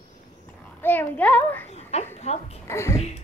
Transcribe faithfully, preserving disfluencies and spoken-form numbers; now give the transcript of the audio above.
There we go. I could probably.